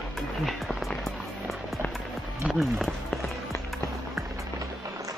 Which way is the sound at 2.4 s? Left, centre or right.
Right.